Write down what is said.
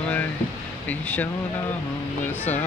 Be shown on the sun.